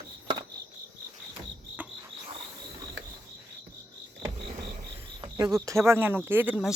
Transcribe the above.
여기 개방해 놓은 게 애들만.